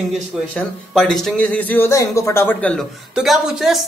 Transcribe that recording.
Question पर distinguish easy होता है, इनको फटाफट कर लो। तो क्या पूछ रहे हैं?